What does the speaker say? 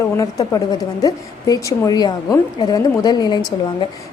உணர்த்தப்படுவது வந்து பேச்சு மொழி ஆகும். அது வந்து முதல் நிலைன்னு சொல்லுவாங்க.